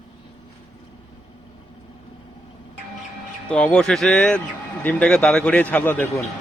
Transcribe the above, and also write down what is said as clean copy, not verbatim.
তো অবশেষে ডিমটাকে দাঁড় করিয়ে ছাড়লো দেখুন।